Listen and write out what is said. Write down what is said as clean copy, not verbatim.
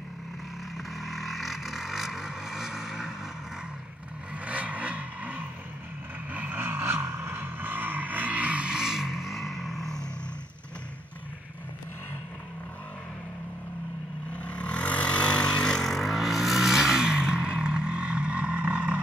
(no speech)